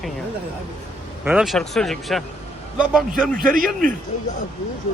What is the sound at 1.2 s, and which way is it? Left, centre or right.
A man's voice, centre.